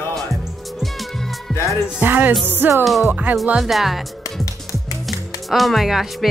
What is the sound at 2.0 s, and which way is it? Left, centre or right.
Music, right.